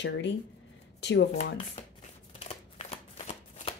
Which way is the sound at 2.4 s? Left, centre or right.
Left.